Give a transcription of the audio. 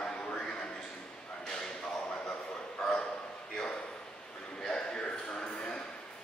I'm luring and I'm having him follow my left foot. Carlo, heel, bring him back here, turn him in.